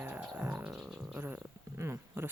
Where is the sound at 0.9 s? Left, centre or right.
Centre.